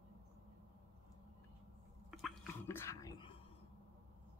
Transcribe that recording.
Okay.